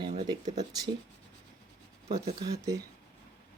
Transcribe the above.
আমরা দেখতে পাচ্ছি পতাকা হাতে।